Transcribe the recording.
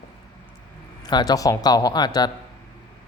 เจ้าของเก่าเขาอาจจะ